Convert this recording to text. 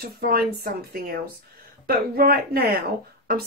to find something else. But right now, I'm